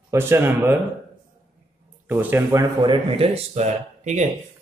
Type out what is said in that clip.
Question number 2, 7.48 metre square, ठीक है।